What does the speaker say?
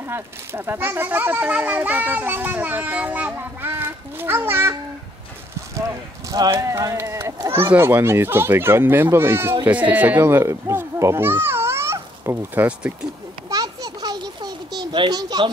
La la la la la la la la la la la. Was that one they used to have the gun, remember? That you just pressed the trigger and it was bubble-tastic. That's it how you play the game. Right.